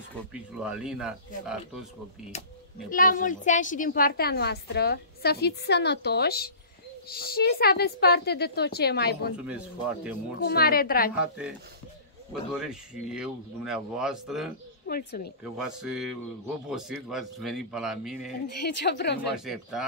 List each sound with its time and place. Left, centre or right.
0.3 s speech: centre
2.9 s a woman's voice: left
10.4 s a woman's voice: left
11.1 s speech: centre
14.9 s a woman's voice: left
15.5 s speech: centre
18.6 s speech: left
19.3 s speech: centre